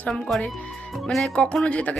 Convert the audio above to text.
করে, মানে কখনো যে তাকে।